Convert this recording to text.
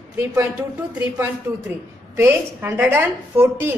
3.22, 3.23, page 114.